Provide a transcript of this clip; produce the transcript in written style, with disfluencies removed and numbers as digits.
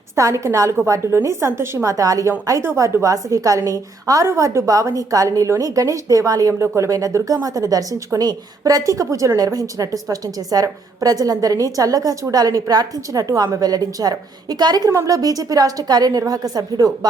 స్థానిక 4వ వార్డులోని సంతోషిమాత ఆలయం, 5వ వార్డు వాసవి కాలనీ, 6వ వార్డు భావని కాలనీలోని గణేష్ దేవాలయంలో కొలువైన దుర్గామాతను దర్శించుకుని ప్రత్యేక పూజలు నిర్వహించినట్టు స్పష్టం చేశారు. ప్రజలందరినీ చల్లగా చూడాలని ప్రార్థించినట్టు ఆమె వెల్లడించారు. ఈ కార్యక్రమంలో బీజేపీ రాష్ట్ర కార్యనిర్వాహక సభ్యుడు.